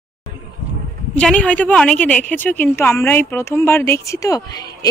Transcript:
জানি হয়তো বা অনেকে দেখেছো, কিন্তু আমরা এই প্রথমবার দেখছি তো।